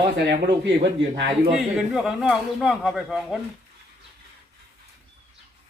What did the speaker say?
แสดงว่าลูกพี่เพิ่นยืนหาอยู่รถ ที่ยืนอยู่ข้างนอกลูกน้องเขาไปสองคน